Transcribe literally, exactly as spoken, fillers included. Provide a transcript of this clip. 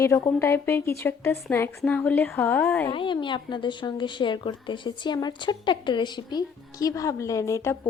এরকম টাইপের কিছু একটা স্ন্যাক্স না হলে হয়। তাই আমি আপনাদের সঙ্গে শেয়ার করতে এসেছি আমার ছোট্ট একটা রেসিপি। কি ভাবলেন এটা?